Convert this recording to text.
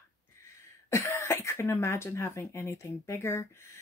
I couldn't imagine having anything bigger.